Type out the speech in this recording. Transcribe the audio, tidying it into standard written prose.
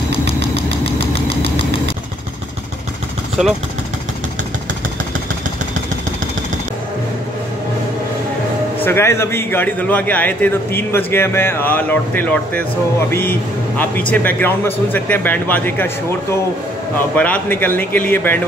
चलो। So guys अभी गाड़ी धुलवा के आए थे तो 3 बज गए हमें लौटते लौटते। सो अभी आप पीछे बैकग्राउंड में सुन सकते हैं बैंड बाजे का शोर। तो बारात निकलने के लिए बैंड।